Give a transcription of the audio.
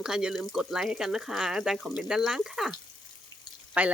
คัญอย่าลืมกดไลค์ให้กันนะคะ ได้คอมเมนต์ด้านล่างค่ะ ไปแล้ว